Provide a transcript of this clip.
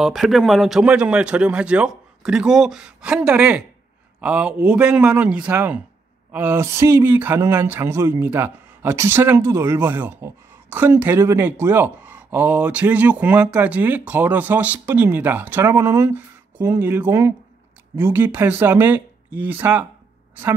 800만원 정말 정말 저렴하죠. 그리고 한 달에 500만원 이상 수입이 가능한 장소입니다. 주차장도 넓어요. 큰 대로변에 있고요. 제주공항까지 걸어서 10분입니다. 전화번호는 010-6283-2434.